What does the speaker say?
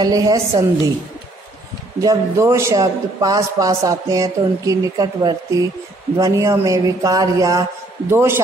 पहले है संधि। जब दो शब्द पास पास आते हैं तो उनकी निकटवर्ती ध्वनियों में विकार या दोष।